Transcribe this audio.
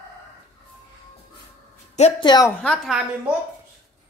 Tiếp theo H21.